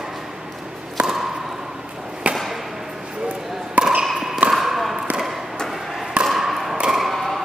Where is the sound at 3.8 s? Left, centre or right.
Right.